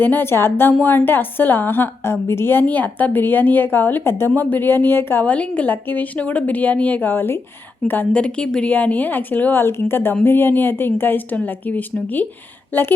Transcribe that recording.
ఏదైనా చేద్దాము అంటే అస్సలు ఆహా, బిర్యానీ అత్త బిర్యానీయే కావాలి, పెద్దమ్మ బిర్యానీయే కావాలి, ఇంకా లక్కీ విష్ణు కూడా బిర్యానీయే కావాలి. ఇంకా అందరికీ బిర్యానీయే. యాక్చువల్గా వాళ్ళకి ఇంకా దమ్ బిర్యానీ అయితే ఇంకా ఇష్టం లక్కీ విష్ణుకి. లక్కీ.